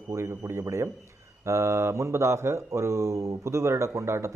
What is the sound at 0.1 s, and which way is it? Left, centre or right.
Speech, right.